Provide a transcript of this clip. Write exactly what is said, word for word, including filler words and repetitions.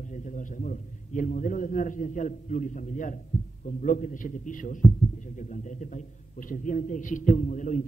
Residencial de Balsa de Moros. Y el modelo de zona residencial plurifamiliar con bloques de siete pisos, que es el que plantea este país, pues sencillamente existe un modelo.